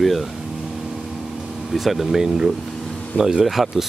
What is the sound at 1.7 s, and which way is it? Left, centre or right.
Speech, centre.